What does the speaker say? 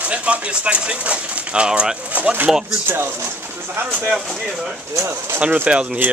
That might be a state secret. Oh, all right. 100,000. There's 100,000 here though. Yeah. 100,000 here.